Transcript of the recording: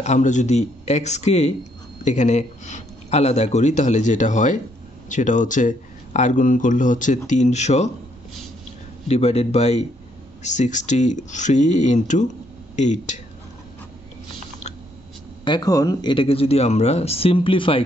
আমরা যদি এক্সকে এখানে আলাদা করি তাহলে যেটা হয় সেটা হচ্ছে আর গুণন করলে হচ্ছে 300 divided by 63 into 8। এখন এটাকে যদি আমরা সিম্পলিফাই